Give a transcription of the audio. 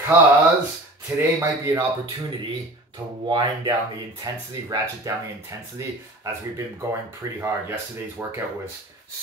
Because today might be an opportunity to wind down the intensity, ratchet down the intensity, as we've been going pretty hard. Yesterday's workout was